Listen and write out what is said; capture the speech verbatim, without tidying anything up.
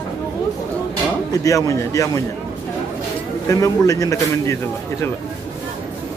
E diamonya diamonya. Fembe mbulla nyanda kamen di itela itela.